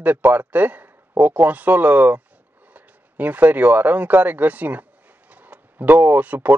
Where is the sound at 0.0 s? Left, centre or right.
Right.